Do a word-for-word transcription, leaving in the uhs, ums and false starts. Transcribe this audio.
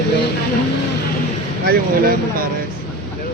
Ah, yung ulam, pares.